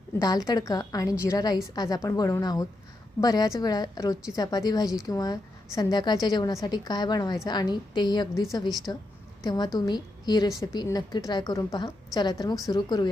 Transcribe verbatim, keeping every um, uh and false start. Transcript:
दाल तडका आणि जिरा राईस आज आपण बनवणार आहोत. बऱ्याच वेळा रोजची चपाती भाजी किंवा संध्याकाळच्या जेवणासाठी काय बनवायचं आणि तेही अगदी चविष्ट, तेव्हा तुम्ही ही रेसिपी नक्की ट्राय करून पहा. चला तर मग सुरू करूया.